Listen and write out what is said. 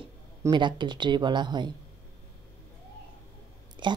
Miracle tree বলা হয়।